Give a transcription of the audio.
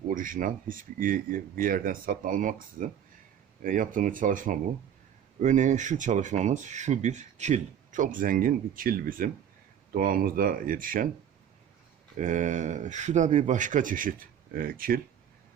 Orijinal, hiçbir bir yerden satın almaksızın yaptığımız çalışma bu. Örneğin şu çalışmamız, şu bir kil. Çok zengin bir kil bizim. Doğamızda yetişen. Şu da bir başka çeşit kil.